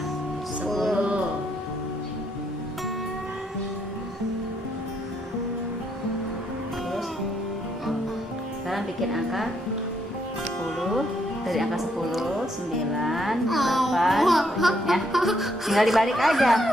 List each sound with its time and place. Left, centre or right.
0.7 s music: centre
0.9 s music: right
8.6 s a woman's voice: centre
10.9 s music: centre
12.9 s speech: centre